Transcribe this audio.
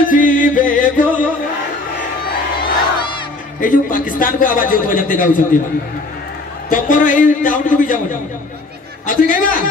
ଏଇ ଯୋଉ ପାକିସ୍ତାନକୁ ଆବାଜ ଯାଉଥିବ ଯେମିତି ଗାଉଛନ୍ତି, ତମର ଏଇ ଟାଉନକୁ ବି ଯାଉନି। ଆଉଥରେ ଗାଇବା।